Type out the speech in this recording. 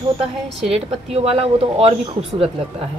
होता है शेडेड पत्तियों वाला, वो तो और भी खूबसूरत लगता है।